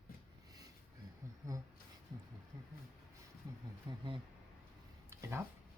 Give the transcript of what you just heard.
Enough?